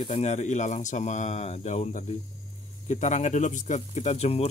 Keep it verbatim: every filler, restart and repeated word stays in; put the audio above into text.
Kita nyari ilalang sama daun tadi. Kita rangkai dulu, habis kita jemur.